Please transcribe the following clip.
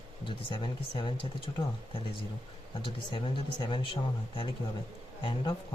যদি 7 কি 7 চাইতে ছোটো, তাহলে 0। আর যদি 7 যদি 7-এর সমান হয়, তাহলে কি হবে? End of.